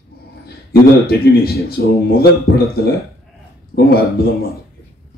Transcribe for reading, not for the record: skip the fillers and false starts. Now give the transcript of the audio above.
இதில் technician. So முதல் படத்தில் ரொம்ப அற்புதமாக இருக்குது.